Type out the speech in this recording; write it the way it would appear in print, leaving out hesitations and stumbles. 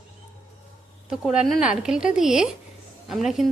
তো কোরানো নারকেলটা দিয়ে আমরা কিন্তু